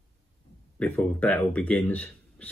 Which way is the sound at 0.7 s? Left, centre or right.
Centre.